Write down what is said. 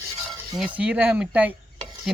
நீங்கள் சீரக மிட்டாய்.